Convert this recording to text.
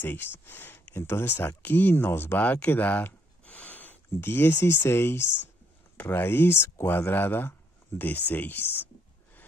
6. Entonces aquí nos va a quedar 16 raíz cuadrada de 6.